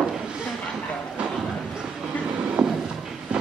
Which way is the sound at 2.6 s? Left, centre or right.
Right.